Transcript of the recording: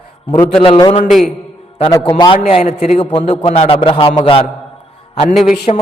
మృతులలో నుండి తన కుమారుని ఆయన తిరిగి పొందుకున్నాడు అబ్రహాము గారు. అన్ని విషయములు.